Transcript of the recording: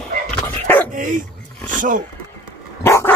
Nee, zo.